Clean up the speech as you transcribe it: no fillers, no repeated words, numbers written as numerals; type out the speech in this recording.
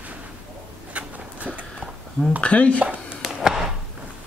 Okay.